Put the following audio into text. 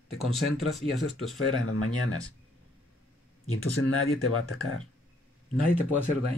Te concentras y haces tu esfera en las mañanas. Y entonces nadie te va a atacar. Nadie te puede hacer daño.